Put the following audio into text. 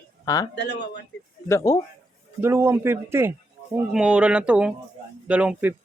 Ha? Dalawa, 150. Oh, 250. Oh, mura na to. Oh. 250.